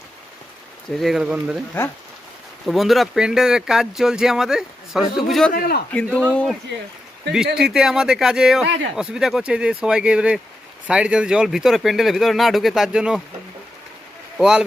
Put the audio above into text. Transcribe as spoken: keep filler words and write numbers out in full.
চলে গেল কোন ধরে। হ্যাঁ, তো বন্ধুরা, প্যান্ডেলের কাজ চলছে আমাদের সরস্বতী পুজোর, কিন্তু বৃষ্টিতে আমাদের কাজে অসুবিধা করছে যে সবাইকে এবারে সাইড যাতে জল ভিতরে প্যান্ডেলের ভিতরে না ঢুকে তার জন্য ওয়াল।